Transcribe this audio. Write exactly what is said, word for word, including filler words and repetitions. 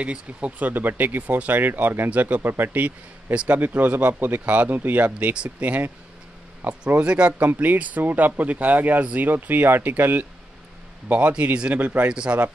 इसकी खूबसूरत दुपट्टे की four sided organza के ऊपर पट्टी, इसका भी क्लोज़अप आपको दिखा दूं तो ये आप देख सकते हैं। अफरोज़े का कंप्लीट सूट आपको दिखाया गया, zero three article, बहुत ही रीज़नेबल प्राइस के साथ आप।